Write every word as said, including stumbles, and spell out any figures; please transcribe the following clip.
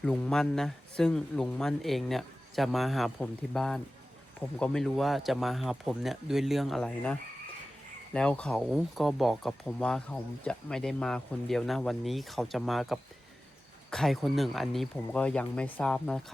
ลุงมั่นนะ ซึ่งลุงมั่นเองเนี่ยจะมาหาผมที่บ้าน ผมก็ไม่รู้ว่าจะมาหาผมเนี่ยด้วยเรื่องอะไรนะ แล้วเขาก็บอกกับผมว่าเขาจะไม่ได้มาคนเดียวนะ วันนี้เขาจะมากับ ใครคนหนึ่ง อันนี้ผมก็ยังไม่ทราบนะ